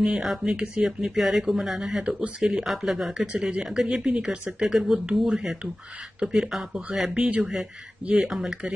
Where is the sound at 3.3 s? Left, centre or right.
Centre.